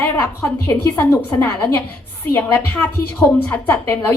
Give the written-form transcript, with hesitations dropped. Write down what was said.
ได้รับคอนเทนต์ที่สนุกสนานแล้วเนี่ย เสียงและภาพที่คมชัดจัดเต็มแล้ว